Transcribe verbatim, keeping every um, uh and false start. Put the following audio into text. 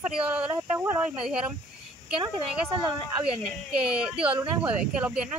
Lo de los espejuelos y me dijeron que no, que tenía que ser de lunes a viernes, que digo, de lunes a jueves, que los viernes.